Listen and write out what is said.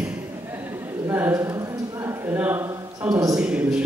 It was mad. I was like, oh, Paint It Black. And now sometimes I see people in the street.